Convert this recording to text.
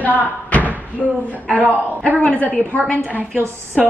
Not move at all. Everyone is at the apartment and I feel so